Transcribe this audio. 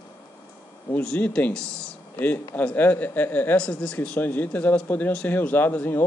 Os itens, essas descrições de itens, elas poderiam ser reusadas em